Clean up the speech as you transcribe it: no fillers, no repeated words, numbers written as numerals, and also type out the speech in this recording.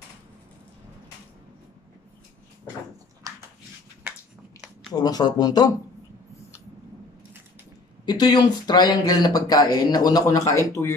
Sobrang sarap po nito. Ito yung triangle na pagkain na una ko nakain 2 years.